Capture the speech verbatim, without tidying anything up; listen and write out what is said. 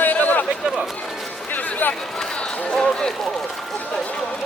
백 잡아.